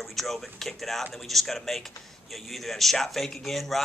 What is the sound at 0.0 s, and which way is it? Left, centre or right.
A man's voice, centre.